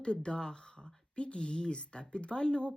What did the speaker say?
Даха, під'їзда, підвального.